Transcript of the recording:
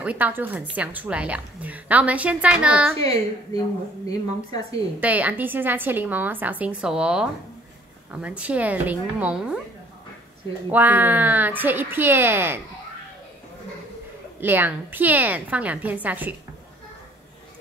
味道就很香出来了。然后我们现在呢，切柠檬下去。对，安迪现在切柠檬，小心手哦。我们切柠檬，哇，切一片，两片，放两片下去。